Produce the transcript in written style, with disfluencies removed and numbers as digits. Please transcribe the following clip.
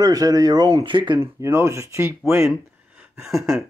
Out of your own chicken, you know, it's a cheap win.